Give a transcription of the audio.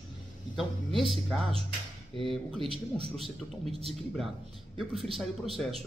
Então, nesse caso, o cliente demonstrou ser totalmente desequilibrado. Eu prefiro sair do processo.